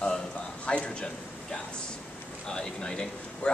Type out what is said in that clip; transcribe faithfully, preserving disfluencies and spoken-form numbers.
Of uh, hydrogen gas uh, igniting. We're